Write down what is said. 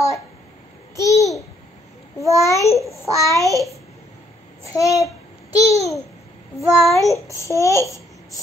14, 1 5 15, 1 6.